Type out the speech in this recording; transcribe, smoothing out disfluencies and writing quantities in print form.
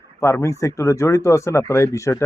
Farming সেক্টরে জড়িত আছেন, আপনারা এই বিষয়টা।